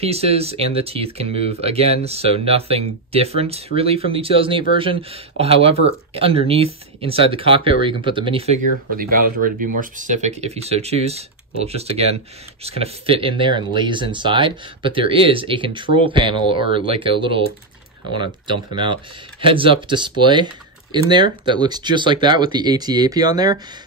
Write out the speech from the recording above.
pieces, and the teeth can move again, so nothing different really from the 2008 version. However, underneath, inside the cockpit where you can put the minifigure, or the Battle Droid to be more specific if you so choose, will just, again, just kind of fit in there and lays inside. But there is a control panel, or like a little, I want to dump him out, heads-up display in there that looks just like that with the AT-AP on there.